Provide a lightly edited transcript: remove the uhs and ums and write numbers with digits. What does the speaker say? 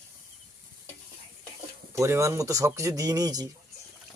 পরিমাণ মতো সব কিছু দিয়ে নিয়েছি।